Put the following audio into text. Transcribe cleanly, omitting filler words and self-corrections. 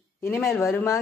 இனிமேல் வருமா?